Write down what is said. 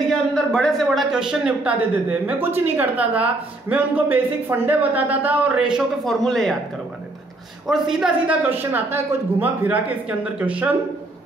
के अंदर बड़े से बड़ा क्वेश्चन निपटा देते थे। मैं कुछ नहीं करता था, मैं उनको बेसिक फंडे बताता था और रेशो के फॉर्मूले याद करवा देता था और सीधा सीधा क्वेश्चन आता है, कुछ घुमा फिरा के इसके अंदर क्वेश्चन।